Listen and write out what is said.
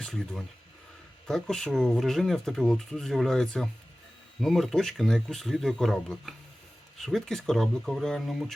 Слідувань. Також в режимі автопілоту тут з'являється номер точки, на яку слідує кораблик. Швидкість кораблика в реальному